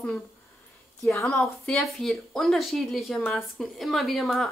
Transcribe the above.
Die haben auch sehr viel unterschiedliche Masken, immer wieder mal.